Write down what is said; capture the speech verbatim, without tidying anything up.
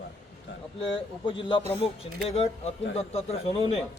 आपले उपजिल्हा प्रमुख शिंदेगट अतुल दत्तात्रय सोनवणे.